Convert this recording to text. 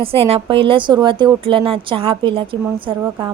कसं आहे ना, पहिलं सुरुवाती उठलं ना, चहा पिला की मग सर्व काम.